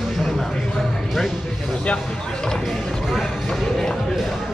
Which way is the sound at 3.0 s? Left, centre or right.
Centre.